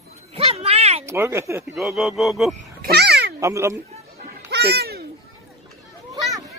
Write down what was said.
Come on. Okay, go, go, go, go. Come. I'm Come. Come.